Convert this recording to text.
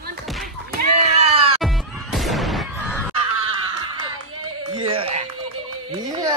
Yeah. Yeah.